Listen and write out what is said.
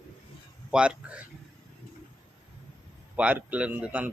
பார்க்கிலிருந்து தான்.